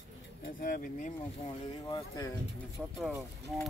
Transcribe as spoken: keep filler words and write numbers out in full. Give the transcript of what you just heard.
Ese vinimos, como le digo, este, nosotros no.